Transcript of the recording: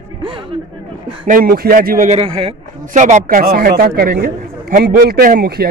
नहीं, मुखिया जी वगैरह है, सब आपका सहायता करेंगे। हम बोलते हैं मुखिया।